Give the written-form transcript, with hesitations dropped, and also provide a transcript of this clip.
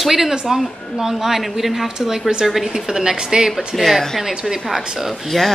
Wait in this long, long line, and we didn't have to like reserve anything for the next day, but today apparently it's really packed, so. Yeah.